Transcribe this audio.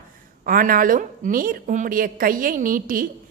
ஆனாலும் நீர் உம்முடைய கையை நீட்டி